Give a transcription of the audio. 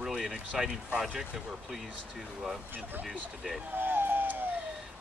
Really an exciting project that we're pleased to introduce today.